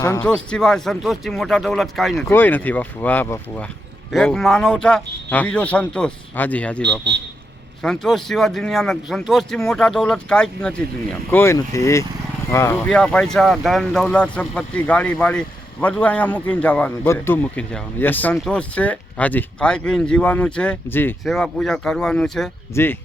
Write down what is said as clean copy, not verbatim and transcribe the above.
સંતોષ સિવાય, સંતોષથી મોટા દૌલત કાંઈ નથી. કોઈ નથી બાપુ, વાહ બાપુ વાહ. એક માનવતા, બીજો સંતોષ. હાજી હાજી બાપુ. સંતોષ સિવાય દુનિયામાં, સંતોષથી મોટા દૌલત કાંઈ જ નથી દુનિયામાં. કોઈ નથી, વાહ વાહ. રૂપિયા, પૈસા, ધન દૌલત, સંપત્તિ, ગાડી બાડી બધું અહીંયા મૂકીને જવાનું છે. બધું મૂકીને જવાનું, યસ. સંતોષ છે. હાજી. ખાઈ પીને જીવવાનું છે. સેવા પૂજા કરવાનું છે.